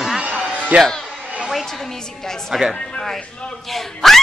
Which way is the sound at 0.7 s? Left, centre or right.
Right.